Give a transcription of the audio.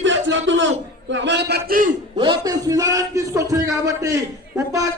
రద్దులు అమలుపరిచి OPS విధానాన్ని తీసుకొచ్చింది. కాబట్టి ఉపాధి.